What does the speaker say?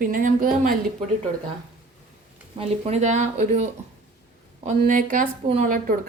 പിന്നെ നമുക്ക് മല്ലിപ്പൊടി ഇട്ട് കൊടുക്കാം. മല്ലിപ്പൊടി ഇതാ ഒരു 1.25 സ്പൂണോളം ഇട്ട് കൊടുക്കാം.